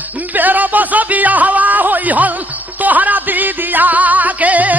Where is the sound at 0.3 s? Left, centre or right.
Right.